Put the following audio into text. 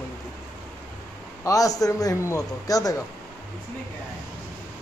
आज तेरे में हिम्मत हो क्या देगा? इसमें क्या है?